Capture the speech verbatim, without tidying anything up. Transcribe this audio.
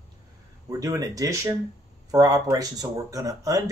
We're doing addition for our operation, so we're gonna undo.